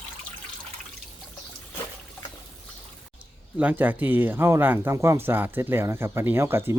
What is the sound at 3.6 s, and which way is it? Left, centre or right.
Speech, centre.